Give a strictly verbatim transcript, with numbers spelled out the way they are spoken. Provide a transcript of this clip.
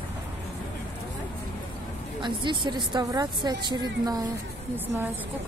А здесь реставрация очередная. Не знаю, сколько.